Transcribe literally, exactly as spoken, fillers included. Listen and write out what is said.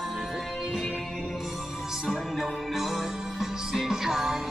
สวนนงนุชสิทาน